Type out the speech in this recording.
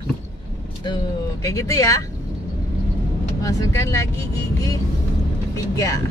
Tuh, kayak gitu ya. Masukkan lagi gigi 3.